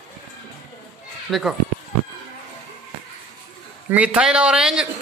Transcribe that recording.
लिखो, methyl orange.